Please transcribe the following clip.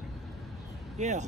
Yeah.